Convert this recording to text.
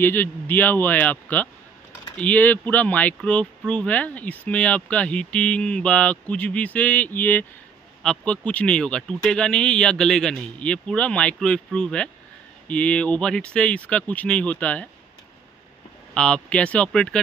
ये जो दिया हुआ है आपका, ये पूरा माइक्रो प्रूफ है। इसमें आपका हीटिंग व कुछ भी से ये आपका कुछ नहीं होगा, टूटेगा नहीं या गलेगा नहीं। ये पूरा माइक्रोवेव प्रूफ है। ये ओवरहीट से इसका कुछ नहीं होता है। आप कैसे ऑपरेट कर।